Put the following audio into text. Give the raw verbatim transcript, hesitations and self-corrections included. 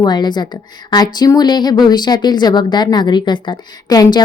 ओवाळलं जातं. आजची मुले हे भविष्यातील जबाबदार नागरिक असतात. त्यांच्या.